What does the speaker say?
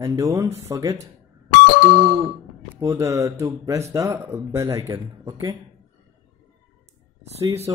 And don't forget to press the bell icon. Okay, see, so.